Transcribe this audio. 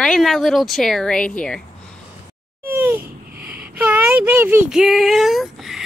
Right in that little chair right here. Hi, baby girl.